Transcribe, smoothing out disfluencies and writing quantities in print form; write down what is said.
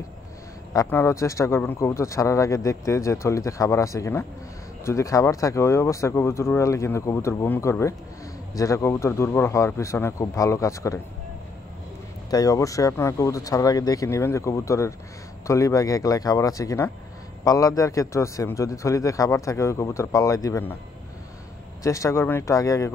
আপনারাও চেষ্টা করবেন কবুতর ছাড়ার আগে দেখতে যে থলিতে খাবার আছে কিনা। যদি খাবার থাকে ওই অবস্থায় কবুতর উড়ালে কিন্তু কবুতর বমি করবে, যেটা কবুতর দুর্বল হওয়ার পিছনে খুব ভালো কাজ করে। তাই অবশ্যই আপনারা কবুতর ছাড়ার আগে দেখে নেবেন যে কবুতরের থলি বা ঘেকলায় খাবার আছে কিনা। পাল্লা দেওয়ার ক্ষেত্রেও সেম, যদি থলিতে খাবার থাকে ওই কবুতর পাল্লায় দিবেন না। চেষ্টা করবেন একটু আগে আগে।